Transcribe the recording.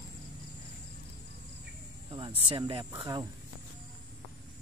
Các bạn xem đẹp không?